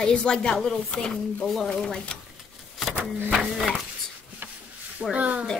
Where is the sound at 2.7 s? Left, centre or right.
Centre.